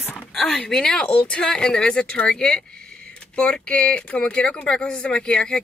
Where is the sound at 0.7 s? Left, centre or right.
Centre.